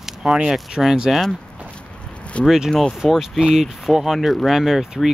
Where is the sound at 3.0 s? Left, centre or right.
Centre.